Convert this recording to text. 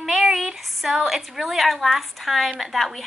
Married, so it's really our last time that we